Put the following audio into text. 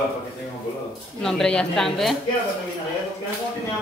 No, hombre, ya están, ¿ves?